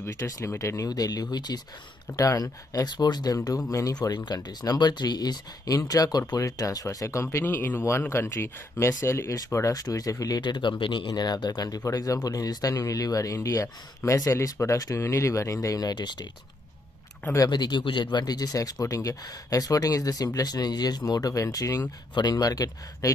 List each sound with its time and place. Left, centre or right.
0.0 s speech: left
0.6 s speech: left
2.1 s speech: left
3.4 s speech: left
5.8 s speech: left
7.2 s speech: left
9.3 s speech: left
15.8 s speech: left
17.5 s speech: left
20.3 s speech: left
22.1 s speech: left